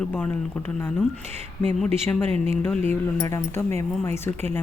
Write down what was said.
బాగుండాలనుకుంటున్నాను. మేము డిసెంబర్ ఎండింగ్లో లీవ్లు ఉండడంతో మేము మైసూర్కి వెళ్ళాము.